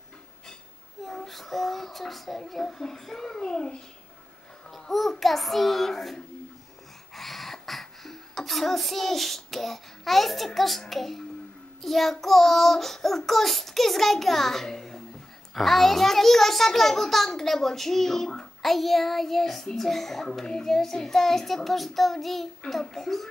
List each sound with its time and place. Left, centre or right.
1.0 s child singing: centre
3.3 s a child's voice: centre
4.6 s a sound: centre
5.2 s child singing: centre
7.2 s child singing: centre
15.5 s a child's voice: centre
21.6 s child singing: centre
22.7 s a child's voice: centre